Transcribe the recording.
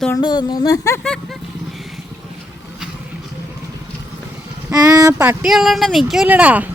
എടുത്തോണ്ട് വന്നു. ആ പട്ടിയുള്ളോണ്ട് നിക്കൂലടാ.